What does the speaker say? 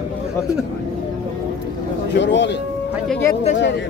Ko'rib oling. Aka ketdi sherik.